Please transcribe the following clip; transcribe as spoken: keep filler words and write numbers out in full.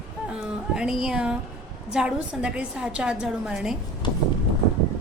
आणि झाडू संध्याकाळी सहाच्या आत झाडू मारणे.